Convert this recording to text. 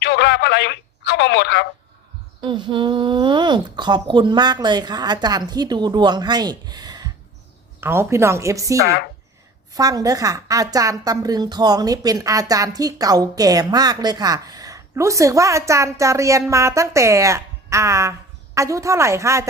โชคลาภอะไรเข้ามาหมดครับ อือหือขอบคุณมากเลยค่ะ อาจารย์ที่ดูดวงให้ เอาพี่น้อง FC ครับ ฟังเด้อค่ะ อาจารย์ตำลึงทองนี่เป็นอาจารย์ที่เก่าแก่มากเลยค่ะ รู้สึกว่าอาจารย์จะเรียนมาตั้งแต่ อายุเท่าไหร่คะอาจารย์?